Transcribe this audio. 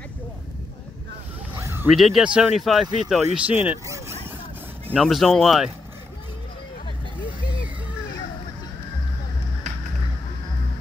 We did get 75 feet though. You've seen it. Numbers don't lie.